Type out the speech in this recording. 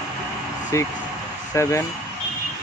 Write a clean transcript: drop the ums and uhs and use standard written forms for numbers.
6 7।